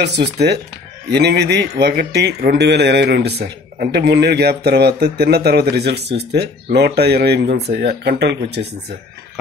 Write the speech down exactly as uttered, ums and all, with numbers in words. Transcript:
చూస్తే ఎనిమిది ఒకటి రెండు వేల ఇరవై రెండు సార్, అంటే మూడు నెలల గ్యాప్ తర్వాత తిన్న తర్వాత రిజల్ట్స్ చూస్తే నూట ఇరవై ఎనిమిది ఉంది సార్, కంట్రోల్కి వచ్చేసింది సార్.